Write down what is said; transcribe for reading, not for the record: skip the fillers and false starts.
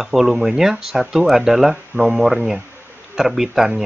Volumenya, satu adalah nomornya, terbitannya.